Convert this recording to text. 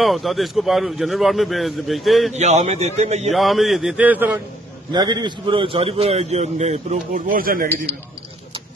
होता तो इसको बाहर जनरल वार्ड में भेजते या हमें देते, या हमें ये देते हैं। इस तरह नेगेटिव इसकी सारी प्रोटोकॉल्स है, नेगेटिव है।